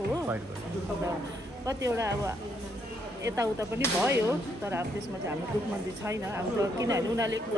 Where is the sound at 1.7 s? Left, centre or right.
Centre.